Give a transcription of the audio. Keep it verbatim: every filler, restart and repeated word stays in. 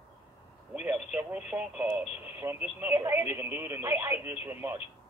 We have several phone calls from this number Yes, I leaving lewd and I- I- lascivious remarks.